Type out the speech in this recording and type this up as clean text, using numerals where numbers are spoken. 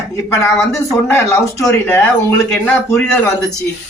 இப்ப நான் வந்து சொன்ன லவ் ஸ்டோரியில உங்களுக்கு என்ன புரிதல் வந்துச்சு?